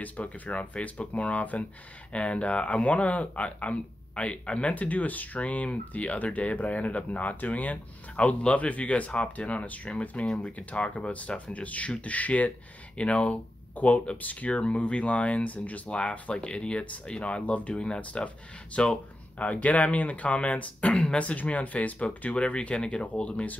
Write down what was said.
Facebook if you're on Facebook more often. And I meant to do a stream the other day, but I ended up not doing it. I would love it if you guys hopped in on a stream with me and we could talk about stuff and just shoot the shit, you know, quote obscure movie lines and just laugh like idiots. You know, I love doing that stuff. So get at me in the comments, message me on Facebook, do whatever you can to get a hold of me so